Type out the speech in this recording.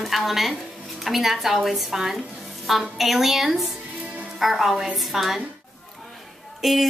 Element. I mean, that's always fun. Aliens are always fun. It